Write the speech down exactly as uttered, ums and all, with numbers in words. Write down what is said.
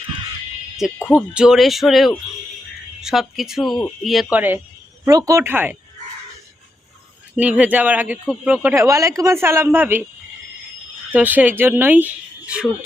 যে খুব জোরে সোরে সব কিছু ইয়ে করে, প্রকট হয়, নিভে যাওয়ার আগে খুব প্রকট হয়। ওয়ালাইকুম আসসালাম ভাবি। তো সেই জন্যই সূর্য।